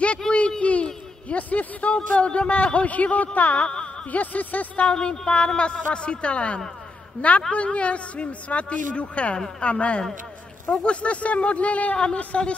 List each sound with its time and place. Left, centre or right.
0.2 s a sound: centre
0.6 s a sound: left
1.3 s music: left
2.0 s a woman's voice: left
3.6 s speech: left
4.1 s a woman's voice: left
4.8 s a woman's voice: centre